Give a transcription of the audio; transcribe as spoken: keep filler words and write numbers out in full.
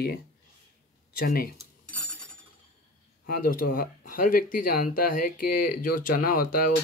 ये चने। हाँ दोस्तों, हर व्यक्ति जानता है कि जो चना होता है वो।